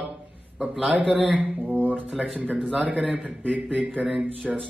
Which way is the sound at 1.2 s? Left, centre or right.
Right.